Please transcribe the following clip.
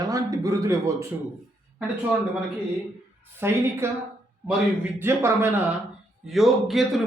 ఎలాంటి బిరుదులు ఇవ్వచ్చు అంటే చూడండి, మనకి సైనిక మరియు విద్యపరమైన యోగ్యతను.